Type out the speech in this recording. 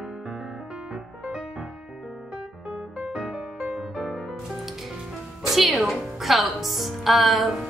Two coats of